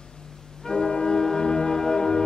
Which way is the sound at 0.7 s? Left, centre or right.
Left.